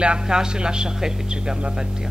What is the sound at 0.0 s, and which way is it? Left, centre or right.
Speech, right.